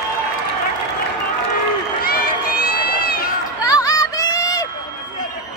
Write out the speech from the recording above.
Go, Abby!